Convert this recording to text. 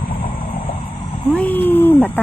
อุ้ย บ่